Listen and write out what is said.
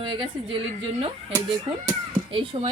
হয়ে গেছে জেলির জন্য। এই দেখুন, এই সময়।